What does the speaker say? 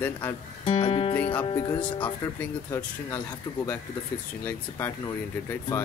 Then I'll be playing up because after playing the third string, I'll have to go back to the fifth string, like it's a pattern oriented, right? 5,